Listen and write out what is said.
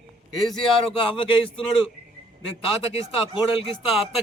కేసీఆర్ ఒక అవ్వకే ఇస్తున్నాడు, నేను తాతకిస్తా, కోడలికిస్తా, అత్త.